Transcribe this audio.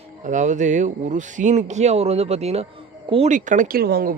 அதாவது ஒரு சீனுக்கே அவர் வந்து பார்த்திங்கன்னா கோடி கணக்கில் வாங்க.